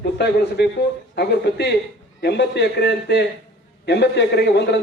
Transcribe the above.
ಮುಕ್ತಾಯಗೊಳಿಸಬೇಕು ಹಾಗೂ ಪ್ರತಿ 80 ಎಕರೆಯಂತೆ 80 ಎಕರೆಗೆ ಒಂದರಂತೆ.